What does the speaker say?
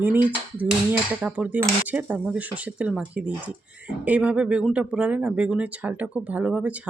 নিয়েছি, ধুয়ে নিয়ে একটা কাপড় দিয়ে মুছে তার মধ্যে সর্ষের তেল মাখিয়ে দিয়েছি। এইভাবে বেগুনটা পোড়ালে না বেগুনের ছালটা খুব ভালোভাবে।